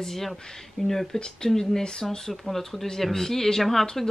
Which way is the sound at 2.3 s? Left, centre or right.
Centre.